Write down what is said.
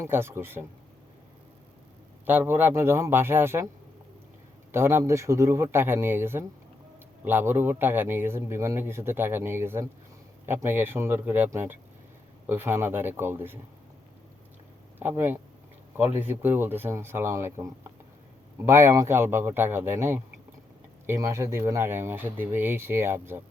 কাজ করছেন। তারপরে আপনি যখন বাসায় আসেন তখন আপনি সুদের উপর টাকা নিয়ে গেছেন, লাভের উপর টাকা নিয়ে গেছেন, বিভিন্ন কিছুতে টাকা নিয়ে গেছেন। আপনাকে সুন্দর করে আপনার ওই ফানাদারে কল দিছে, আপনি কল রিসিভ করে বলতেছেন সালাম আলাইকুম ভাই, আমাকে আলবাকো টাকা দেয় নাই, এই মাসে দিবে না আগামী মাসে দিবে, এই সে আবজাব।